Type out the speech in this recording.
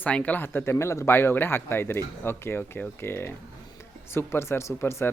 ಸಾಯಂಕಾಲ 10 ml ಅದ್ರ ಬಾಯಿ ಒಳಗಡೆ ಹಾಕ್ತಾ ಇದ್ರಿ. Okay, super sir, super sir.